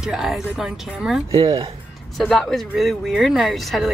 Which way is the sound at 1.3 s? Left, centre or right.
Right.